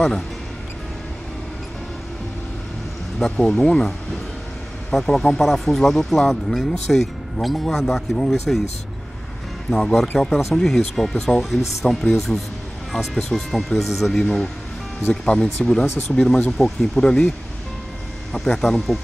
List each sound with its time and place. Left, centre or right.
3.2 s speech: centre
4.9 s speech: centre
9.7 s speech: centre
18.6 s speech: centre